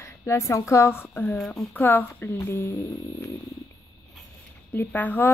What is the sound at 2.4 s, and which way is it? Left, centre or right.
Speech, left.